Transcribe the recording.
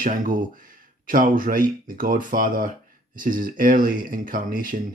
Shango, Charles Wright, the Godfather. This is his early incarnation.